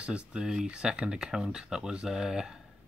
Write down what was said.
This is the second account that was.